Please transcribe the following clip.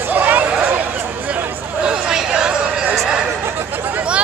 Oh my God.